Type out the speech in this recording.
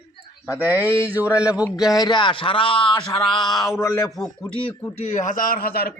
বাদে এই যে উড়ালে ফুক গেহেরা সারা সারা উড়ালে ফুক, কোটি কোটি হাজার হাজার।